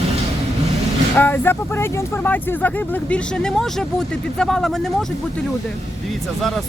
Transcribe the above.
За попередньою інформацією, загиблих більше не може бути, під завалами не можуть бути люди. Дивіться, зараз.